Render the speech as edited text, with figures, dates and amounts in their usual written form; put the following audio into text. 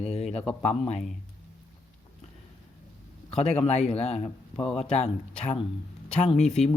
เลย แล้วก็ปั๊มใหม่ เขาได้กำไรอยู่แล้วครับ เพราะเขาจ้างช่าง ช่างมีฝีมือ